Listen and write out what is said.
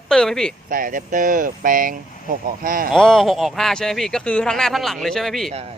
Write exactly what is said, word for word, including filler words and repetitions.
เตอร์ไหมพี่ ใส่อะแดปเตอร์แปลงหกออกห้า อ๋อหกออกห้าใช่ไหมพี่ ก็คือทั้งหน้าทั้งหลังเลยใช่ไหมพี่ ใช่